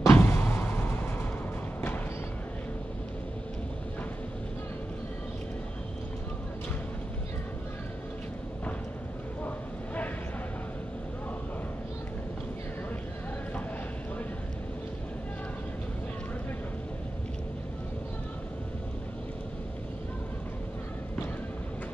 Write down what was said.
(no speech)